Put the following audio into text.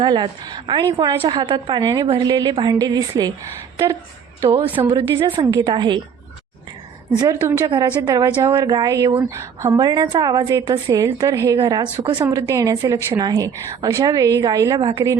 निघालात आणि कोणाच्या हातात पाण्याने भरलेले भांडे दिसले तर तो समृद्धीचा संकेत आहे. जर तुमच्या घराच्या दरवाजावर गाय येऊन हंबरण्याचा आवाज येत असेल तर हे घरात सुखसमृद्धी येण्याचे लक्षण आहे. अशा वेळी गायीला भाकरी.